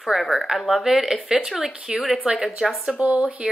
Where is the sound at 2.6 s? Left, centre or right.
Centre.